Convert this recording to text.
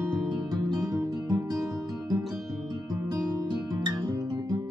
(no speech)